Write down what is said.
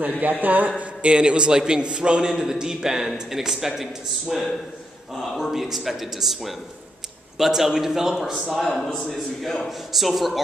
I get that? And it was like being thrown into the deep end and expecting to swim, or be expected to swim. But we develop our style mostly as we go. So for